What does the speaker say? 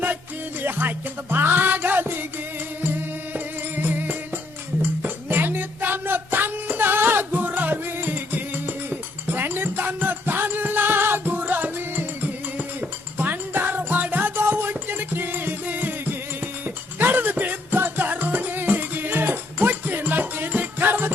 ಕೀಲಿ ಹಾಕಿದ ಬಾಗಲಿಗೆ, ನೆನಿತನ ತನ್ನ ಗುರವಿಗೆ, ನೆನಿತನ ತನ್ನ ಗುರವಿಗೆ, ಬಂಡರ್ ಹೊಡೆದ ಉಕ್ಕಿನ ಕೀಲಿಗೆ, ಕಡ್ದು ಬಿದ್ದ ತರುಣಿಗೆ, ಉಕ್ಕಿನ ಕೀಲಿ ಕಡ್ದು.